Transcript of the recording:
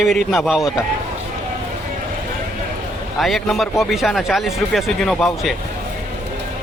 એવી રીતના ભાવ હતા. આ એક નંબર કોબી છે, આના 40 રૂપિયા સુધીનો ભાવ છે.